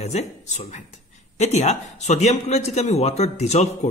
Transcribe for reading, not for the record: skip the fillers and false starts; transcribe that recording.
As a solvent. এতিয়া sodium chloride যেতিয়া আমি ৱাটাৰত ডিজলভ কৰোঁ।